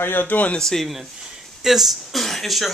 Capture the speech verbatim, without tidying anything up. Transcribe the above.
How y'all doing this evening? It's, it's your